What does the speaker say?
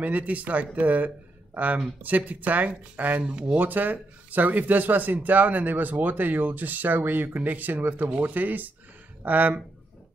Amenities like the septic tank and water. So if this was in town and there was water, you'll just show where your connection with the water is.